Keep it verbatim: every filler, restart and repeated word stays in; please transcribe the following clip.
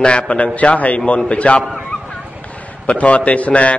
ណាប៉ុណ្ណឹងចោះ ហើយមុនបញ្ចប់ពធទេសនា។